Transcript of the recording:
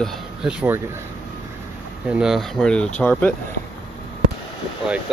Pitchfork it. And I'm ready to tarp it like